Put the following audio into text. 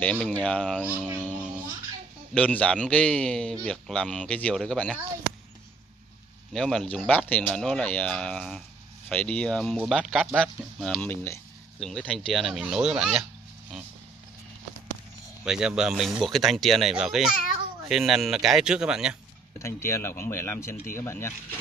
Để mình đơn giản cái việc làm cái diều đấy các bạn nhé. Nếu mà dùng bát thì là nó lại phải đi mua bát, cắt bát, mà mình lại dùng cái thanh tre này mình nối các bạn nhé. Bây giờ mình buộc cái thanh tre này vào cái năn cái trước các bạn nhé. Cái thanh tre là khoảng 15 cm các bạn nhé.